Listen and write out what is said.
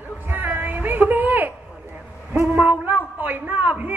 ลูกชายไม่ คุณพี่ มึงเมาเหล้าต่อยหน้าพี่